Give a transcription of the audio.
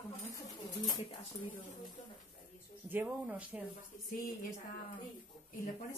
Como eso, vi que te has subido. Llevo unos 100. Sí, y está. Y le pones.